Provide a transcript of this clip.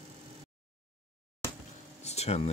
Let's turn